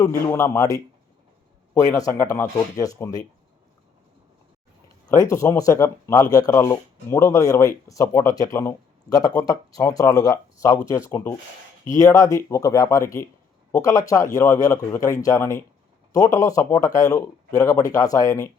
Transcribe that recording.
నిలువున మాడి పోయిన సంఘటన చోటు చేసుకుంది. రైతు సోమశేఖర్ 4 ఎకరాల్లో 320 సపోటా చెట్లను గత కొంత సంవత్సరాలుగా సాగు చేసుకుంటూ ఈ ఏడాది ఒక వ్యాపారికి 1,20,000కు విక్రయించానని, తోటలో సపోటా కాయలు విరగబడి కాసాయని.